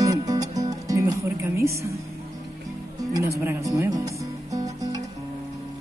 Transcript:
Mi mejor camisa y unas bragas nuevas.